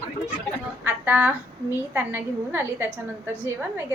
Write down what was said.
आता मी त्यांना घेऊन आली, त्याच्यानंतर जेवण वगैरे.